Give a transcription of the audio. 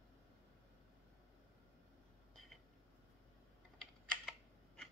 (no speech)